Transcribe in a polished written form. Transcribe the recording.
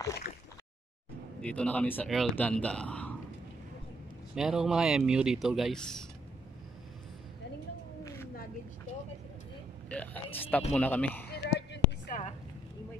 Dito na kami sa Erldunda. Merong mga MU dito, guys. Galing ng luggage to kasi Yeah, stop muna kami. Gerard yung isa.